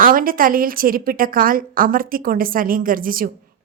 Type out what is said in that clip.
അവന്റെ തലയിൽ ചെരിപ്പിട്ട കാൽ അമർത്തിക്കൊണ്ട് സലീം ഗർജിച്ചു.